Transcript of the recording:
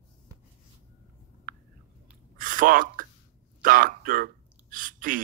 Fuck Dr. Steve.